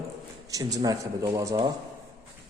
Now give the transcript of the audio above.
İkinci mərtəbədə olacaq.